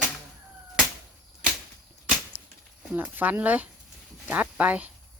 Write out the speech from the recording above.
ละฟันเลย จัดไป